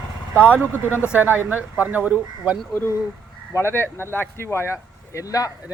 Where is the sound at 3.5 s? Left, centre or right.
Left.